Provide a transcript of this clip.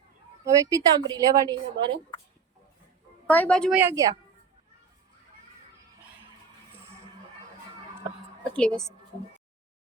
હવે એક પીતાંબરી લેવાની છે મારે. કઈ બાજુ વયા ગયા? આટલી વસ્તુ.